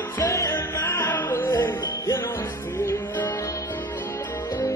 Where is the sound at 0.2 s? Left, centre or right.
Left.